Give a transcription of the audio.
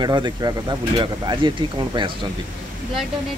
ମେଢ଼ ଦେଖିବା କଥା, ବୁଲିବା କଥା। ଆଜି ଏଠି କ'ଣ ପାଇଁ ଆସିଛନ୍ତି? Blood donate.